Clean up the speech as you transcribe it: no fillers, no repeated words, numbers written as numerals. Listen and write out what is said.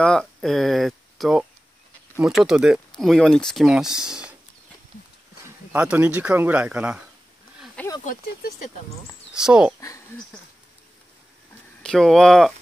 もうちょっとで無用に着きます。あと2時間ぐらいかな。あ、今こっち映してたの？そう。今日は。